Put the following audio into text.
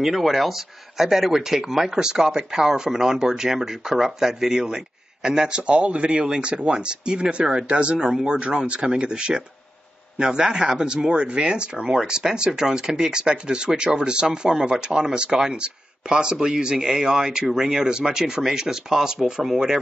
You know what else? I bet it would take microscopic power from an onboard jammer to corrupt that video link. And that's all the video links at once, even if there are a dozen or more drones coming at the ship. Now, if that happens, more advanced or more expensive drones can be expected to switch over to some form of autonomous guidance, possibly using AI to wring out as much information as possible from whatever